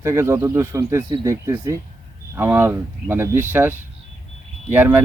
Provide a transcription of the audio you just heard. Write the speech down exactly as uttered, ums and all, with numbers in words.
থেকে যতদূর শুনতেছি, দেখতেছি, আমার মানে বিশ্বাস ইয়ার।